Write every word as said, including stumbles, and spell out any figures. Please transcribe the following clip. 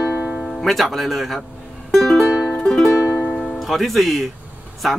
ไม่จับอะไรเลยครับ คอร์ดที่สี่ สาม